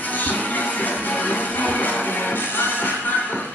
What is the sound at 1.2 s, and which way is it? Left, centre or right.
Music, left.